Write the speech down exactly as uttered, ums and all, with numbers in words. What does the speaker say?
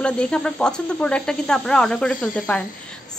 দেখে আপনার পছন্দ প্রোডাক্টটা কিন্তু আপনারা অর্ডার করে ফেলতে পারেন।